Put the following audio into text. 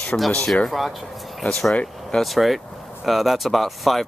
From this year. Project. That's right. That's right. That's about 5.